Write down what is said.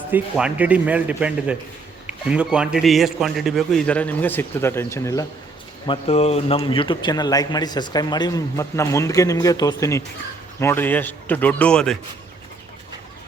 Quantity ಮೇಲೆ depend ಇದೆ. ನಿಮಗೆ ಕ್ವಾಂಟಿಟಿ ಎಷ್ಟು ಕ್ವಾಂಟಿಟಿ ಬೇಕು, ಈ ಥರ ನಿಮಗೆ ಸಿಗ್ತದೆ, ಟೆನ್ಷನ್ ಇಲ್ಲ. ಮತ್ತು ನಮ್ಮ YouTube channel like ಮಾಡಿ, ಸಬ್ಸ್ಕ್ರೈಬ್ ಮಾಡಿ. ಮತ್ತು ನಾನು ಮುಂದಕ್ಕೆ ನಿಮಗೆ ತೋರಿಸ್ತೀನಿ. ನೋಡಿರಿ, ಎಷ್ಟು ದೊಡ್ಡ ಅದೇ.